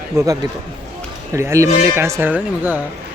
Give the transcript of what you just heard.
Gokak depot. ನೋಡಿ, ಅಲ್ಲಿ ಮುಂದೆ ಕಾಣಿಸ್ತಾ ಇರೋದು ನಿಮ್ಗೆ.